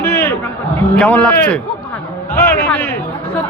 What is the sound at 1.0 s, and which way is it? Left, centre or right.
Speech, centre.